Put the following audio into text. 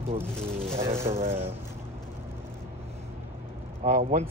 Cool too. I like the red. One.